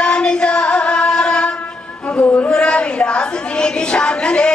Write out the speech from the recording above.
नजारा। गुरु रविदास जी दी शान दे।